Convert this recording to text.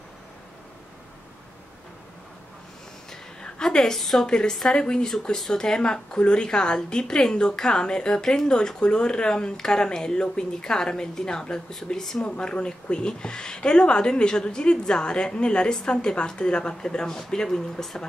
Adesso, per restare quindi su questo tema colori caldi, prendo il color caramello, quindi caramel di Nabla, questo bellissimo marrone qui, e lo vado invece ad utilizzare nella restante parte della palpebra mobile, quindi in questa parte.